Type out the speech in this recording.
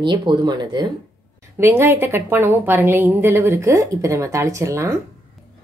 போதுமானது. வெங்காயத்தை கட் பண்ணவும் பாருங்களேன், இந்த அளவு இருக்குது. இப்போ நம்ம தாளிச்சிடலாம்.